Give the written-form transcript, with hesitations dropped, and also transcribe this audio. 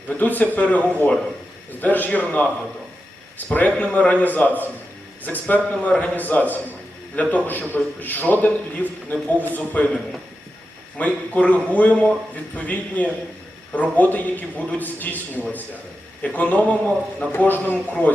Ведуться переговори з Держгірнаглядом, з проєктними організаціями, з експертними організаціями для того, щоб жоден ліфт не був зупинений. Ми коригуємо відповідні роботи, які будуть здійснюватися. Економимо на кожному кроці.